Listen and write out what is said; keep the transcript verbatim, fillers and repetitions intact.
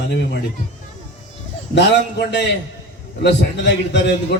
ಮನವಿ ಮಾಡಿದ್ದು. ನಾನು ಅಂದ್ಕೊಂಡೆ ಎಲ್ಲ ಸಣ್ಣದಾಗಿಡ್ತಾರೆ ಅಂದ್ಕೊಂಡು.